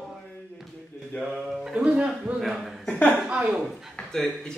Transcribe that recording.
有没有怎样？有没有怎样？哎呦，对。